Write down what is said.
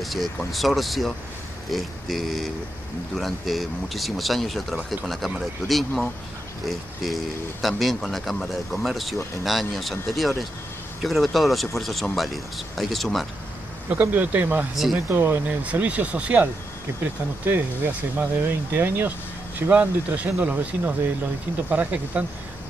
Especie de consorcio. Durante muchísimos años yo trabajé con la Cámara de Turismo, también con la Cámara de Comercio en años anteriores. Yo creo que todos los esfuerzos son válidos, hay que sumar. Lo cambio de tema, lo meto en el servicio social que prestan ustedes desde hace más de 20 años, llevando y trayendo a los vecinos de los distintos parajes que están